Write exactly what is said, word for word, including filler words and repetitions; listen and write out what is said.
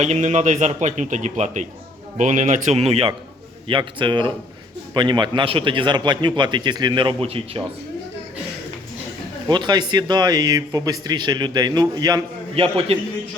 Їм не треба і зарплатню тоді платити. Бо вони на цьому, ну як? Як це ро- понімати? На що тоді зарплатню платити, якщо не робочий час? От хай сідає і побистріше людей. Ну, я, я потім.